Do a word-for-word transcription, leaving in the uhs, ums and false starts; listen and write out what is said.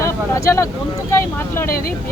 ప్రజల గొంతుకై మాట్లాడేది.